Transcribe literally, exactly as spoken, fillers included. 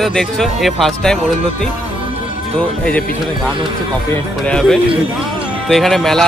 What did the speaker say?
দেখছো এ first time Arundhati. তো এই যে পিছনে গান হচ্ছে, কপিরাইট করে যাবে। তো এখানে মেলা।